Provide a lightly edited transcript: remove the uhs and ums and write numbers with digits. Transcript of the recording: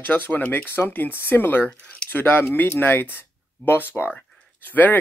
Just want to make something similar to that Midnight Busbar. It's very